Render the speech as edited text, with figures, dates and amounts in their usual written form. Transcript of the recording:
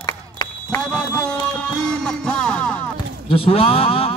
Time out for Team Mactan. Joshua.